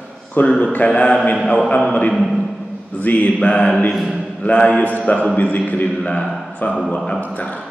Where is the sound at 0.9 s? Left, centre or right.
Centre.